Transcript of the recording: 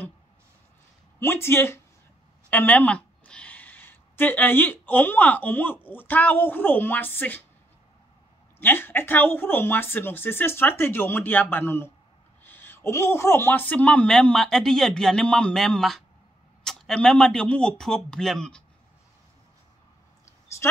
Montie, mmarima. Te ɛyi wɔn a wɔn taa hohoro wɔn ase. Ɛtaa hohoro wɔn ase no, sese strategy a wɔn de aba no. Wɔn hohoro wɔn ase ma mmarima, de yɛ aduane ma mmarima. Mmarima deɛ, wɔn wɔ problem.